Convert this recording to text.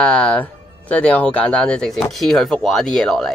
即係點解好簡單啫，直接 key 佢幅畫啲嘢落嚟。